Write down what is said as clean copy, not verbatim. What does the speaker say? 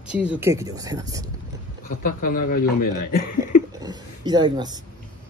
チーズケーキでございます。カタカナが読めない。いただきます。